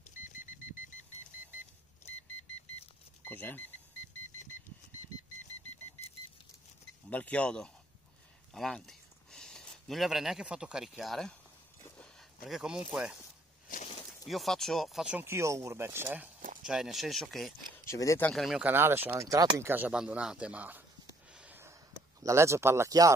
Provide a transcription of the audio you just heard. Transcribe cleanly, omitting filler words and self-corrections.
Cos'è? Un bel chiodo. Avanti. Non li avrei neanche fatto caricare, perché comunque io faccio anch'io urbex, eh? Cioè nel senso che se vedete anche nel mio canale sono entrato in case abbandonate, ma la legge parla chiaro.